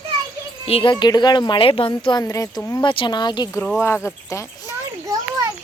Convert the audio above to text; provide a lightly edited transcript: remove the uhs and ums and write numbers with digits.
ಈಗ ಗಿಡಗಳು ಮಳೆ ಬಂತು ಅಂದರೆ ತುಂಬ ಚೆನ್ನಾಗಿ ಗ್ರೋ ಆಗುತ್ತೆ.